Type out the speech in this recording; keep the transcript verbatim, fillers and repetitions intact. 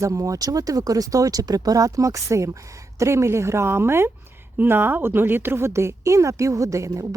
Замочувати, використовуючи препарат Максим три міліграми на одну літру води і на півгодини.